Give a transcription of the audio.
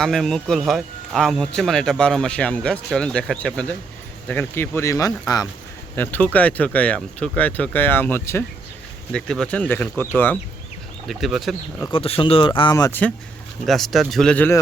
আমে মুকুল হয়, আম হচ্ছে, মানে এটা 12 মাসে আম গাছ। চলেন দেখাচ্ছি আপনাদের। দেখেন কি পরিমাণ আম, থোকায় থোকায় আম, থোকায় থোকায় আম হচ্ছে, দেখতে পাচ্ছেন। দেখেন কত আম, দেখতে পাচ্ছেন কত সুন্দর আম আছে। গাছটা ঝুলে ঝুলে।